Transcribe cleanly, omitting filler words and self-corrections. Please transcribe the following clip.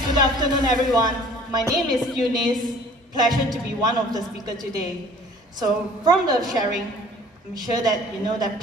Good afternoon, everyone. My name is Eunice. Pleasure to be one of the speakers today. So from the sharing, I'm sure that you know that.